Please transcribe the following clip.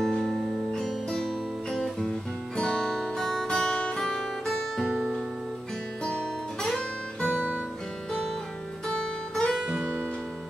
(no speech)